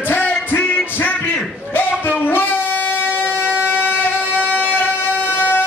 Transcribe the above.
Tag Team Champion of the world.